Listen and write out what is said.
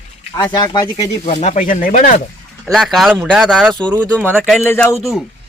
આ શાકભાજી કદી ઘરના પૈસા નહીં બનાવતો. એટલે આ કાળ મુઢા, તારા સોરું તું મને કઈ લઈ જાવું તું.